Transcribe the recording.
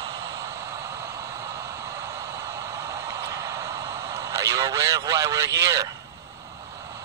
Are you aware of why we're here?